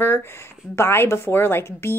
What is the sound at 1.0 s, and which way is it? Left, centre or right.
Speech, left.